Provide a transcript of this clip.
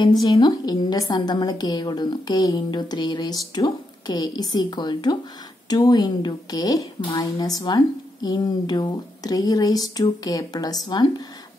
എന്ത് ചെയ്യുന്നു? എന്നിന്റെ സ്ഥാനത്ത് നമ്മൾ K കൊടുക്കുന്നു. K into 3 raise to k is equal to 2 into k minus 1 into 3 raise to k plus 1.